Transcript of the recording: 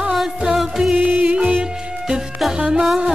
عصافير تفتح معها.